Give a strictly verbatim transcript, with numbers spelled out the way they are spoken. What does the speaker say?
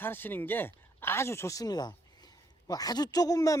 하시는 게 아주 좋습니다. 뭐 아주 조금만.